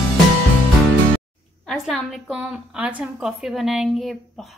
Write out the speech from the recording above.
अस्सलाम वालेकुम। आज हम कॉफ़ी बनाएंगे।